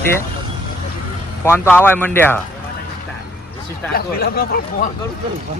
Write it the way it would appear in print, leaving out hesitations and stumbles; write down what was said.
તે ફોન તો આવાય મંડ્યા.